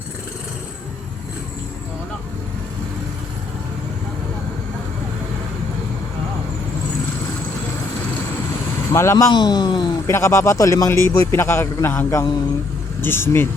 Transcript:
Malamang pinakababa to, 5,000 yung pinakakagna hanggang 10,000.